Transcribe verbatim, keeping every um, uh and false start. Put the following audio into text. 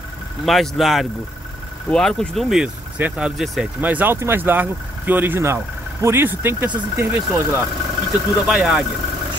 Mais largo. O aro continua o mesmo, certo? Aro dezessete. Mais alto e mais largo que o original. Por isso tem que ter essas intervenções lá. Kit altura by Águia.